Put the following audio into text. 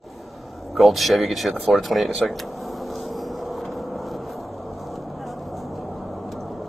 Gold Chevy, get you at the Florida 28 in a second.